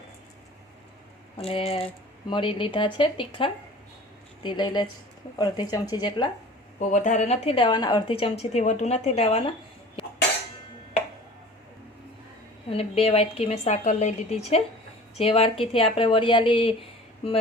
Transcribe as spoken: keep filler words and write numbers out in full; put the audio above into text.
અને મરી લીધા છે તીખા, તે લઈ લે અડધી ચમચી જેટલા, બહુ વધારે નથી લેવાના, અડધી ચમચીથી વધુ નથી લેવાના. અને બે વાટકી મેં સાકર લઈ લીધી છે. જે વાટકીથી આપણે વરિયાળી.